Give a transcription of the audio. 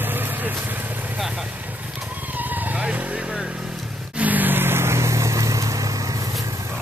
Nice reverse.